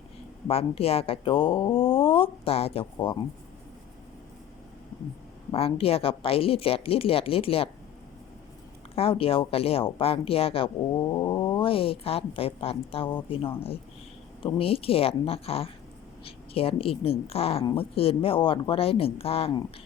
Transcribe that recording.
บางเทื่อก็จกตาเจ้าของ บางเทื่อก็ไปลิดแลดลิดแลดลิดแลด คราวเดียวก็แล้ว บางเทื่อก็โอ้ย คลานไปปานเต่าพี่น้องเอ้ย ตรงนี้แขนนะคะ แขนอีกหนึ่งข้าง เมื่อคืนแม่ออนก็ได้หนึ่งข้าง